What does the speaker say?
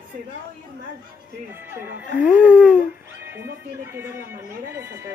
Se va a oír mal, sí, pero uno tiene que ver la manera de sacar.